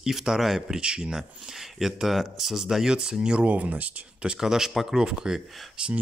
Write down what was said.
И вторая причина – это создается неровность. То есть, когда шпаклевкой